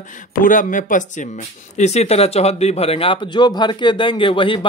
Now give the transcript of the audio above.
पूरब में, पश्चिम में। इसी तरह चौहद्दी भरेंगे। आप जो भर के देंगे वही।